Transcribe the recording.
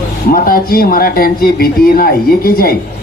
मताची मराठ्यांची भीती नाही, एकीच आहे.